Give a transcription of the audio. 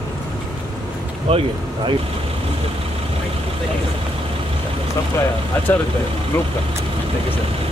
Okay, सबका अच्छा रहता है ग्रुप का। Thank you sir.